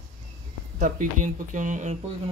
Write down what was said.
Tá pedindo porque eu não.